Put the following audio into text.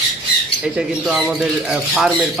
এটা কিন্তু আমাদের ফার্মের।